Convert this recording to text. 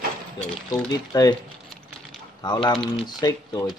Kiểu tô vít T, tháo lam xích rồi.